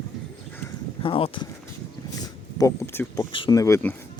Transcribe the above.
А от покупців поки що не видно.